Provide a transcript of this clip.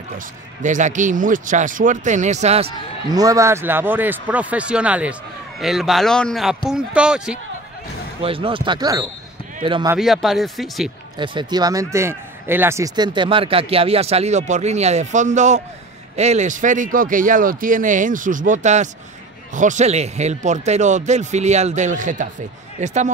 Desde aquí, mucha suerte en esas nuevas labores profesionales. El balón a punto, sí, pues no está claro, pero me había parecido, sí, efectivamente el asistente marca que había salido por línea de fondo el esférico que ya lo tiene en sus botas Josele, el portero del filial del Getafe. Estamos.